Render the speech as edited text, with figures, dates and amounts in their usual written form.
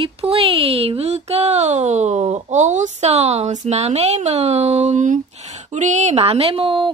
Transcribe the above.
We play, we go, all songs, 마메모. 우리 마메모.